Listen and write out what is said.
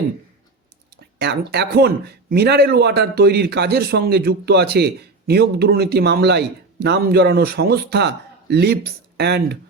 এখন mineral water তৈরির কাজের সঙ্গে যুক্ত আছে নিয়োগ দুর্নীতি মামলায় নাম জড়ানো সংস্থা লিপস অ্যান্ড।